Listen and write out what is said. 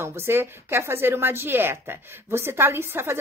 Você quer fazer uma dieta, você tá ali fazendo